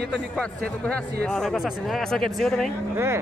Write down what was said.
1400, coisa assim. Ah, negócio assim, né? Essa aqui é de cima também? É.